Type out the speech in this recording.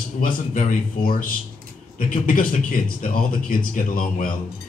It wasn't very forced. Because all the kids get along well.